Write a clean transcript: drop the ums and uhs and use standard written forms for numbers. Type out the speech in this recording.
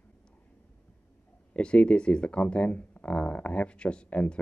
You see, this is the content I have just entered.